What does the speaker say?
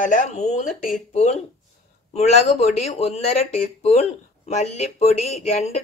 3 teaspoon, മുളക് പൊടി 1.5 teaspoon, മല്ലിപ്പൊടി 2.